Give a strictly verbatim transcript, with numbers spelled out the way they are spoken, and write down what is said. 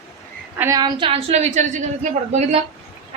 आणि आमच्या अंशूला विचारायची गरज नाही पडत. बघितलं.